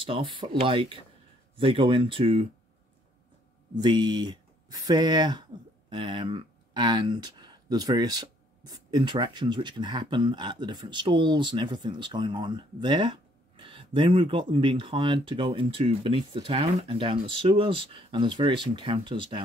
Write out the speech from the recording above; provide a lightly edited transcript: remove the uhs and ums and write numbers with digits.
Stuff like they go into the fair, and there's various interactions which can happen at the different stalls and everything that's going on there. Then we've got them being hired to go into beneath the town and down the sewers, and there's various encounters down.